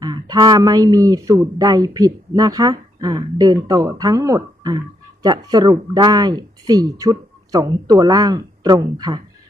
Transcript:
ถ้าไม่มีสูตรใดผิดนะคะเดินต่อทั้งหมด จะสรุปได้ 4 ชุด 2 ตัวล่างตรงค่ะ